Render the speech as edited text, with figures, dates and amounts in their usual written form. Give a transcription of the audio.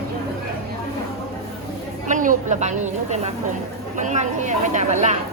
มันยุบแล้วบาดนี้หนูไปมัดผม มันมันแฮงแม่จ้า บัดล้าง